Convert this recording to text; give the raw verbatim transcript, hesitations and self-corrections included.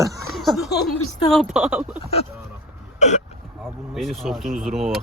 Olmuş daha pahalı. Beni soktuğunuz duruma bak.